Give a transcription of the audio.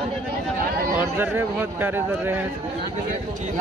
और ज़र्रे बहुत प्यारे ज़र्रे हैं।